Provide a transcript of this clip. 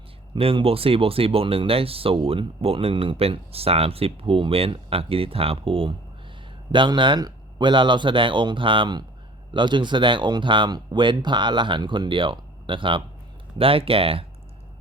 1บวก4บวก4บวก1ได้0บวก1 1เป็น 30 ภูมิเว้นอกนิฏฐาภูมิ ดังนั้นเวลาเราแสดงองค์ธรรม เราจึงแสดงองค์ธรรมเว้นพระอรหันต์คนเดียวนะครับ ได้แก่